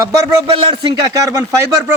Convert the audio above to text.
Rubber propellers ఇంకా carbon fibre.